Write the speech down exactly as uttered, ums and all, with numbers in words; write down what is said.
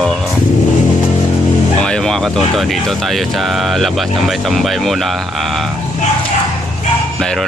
So, ngayon mga katoto, dito tayo sa labas, tambay-tambay muna. Ah, mayroon.